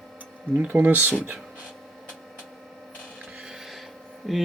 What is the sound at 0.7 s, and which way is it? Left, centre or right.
Speech, right.